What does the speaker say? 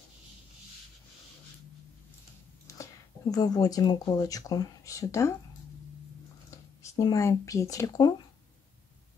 Выводим иголочку сюда, снимаем петельку.